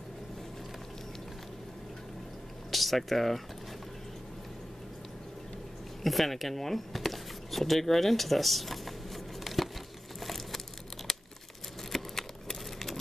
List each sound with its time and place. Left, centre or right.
2.7 s speech: centre
6.0 s speech: centre
7.1 s a sound: centre
10.2 s crushing: centre
11.1 s crumpling: centre
11.9 s a sound: centre